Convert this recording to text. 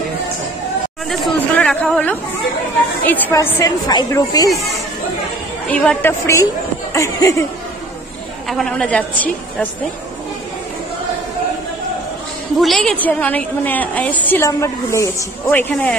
আমাদের শুজগুলো রাখা হলো, each person 5 rupees, এইবারটা free. এখন আমরা যাচ্ছি রাস্তায়। ভুলে গেছি আমি অনেক, মানে এসেছিলাম বাট ভুলে গেছি। ও এখানে।